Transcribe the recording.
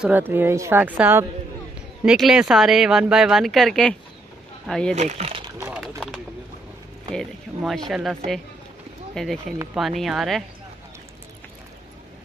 खूबसूरत व्यू। इशफाक साहब निकले सारे one by one करके। और ये देखें, ये देखें माशाल्लाह से, ये देखें जी पानी आ रहा है।